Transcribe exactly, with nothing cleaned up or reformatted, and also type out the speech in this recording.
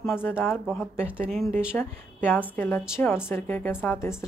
मज़ेदार, बहुत बेहतरीन डिश है। प्याज के लच्छे और सिरके के साथ इस।